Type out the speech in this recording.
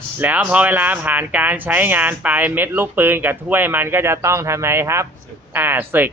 แล้วพอเวลาผ่านการใช้งานไปเม็ดลูกปืนกับถ้วยมันก็จะต้องทำไมครับ สึก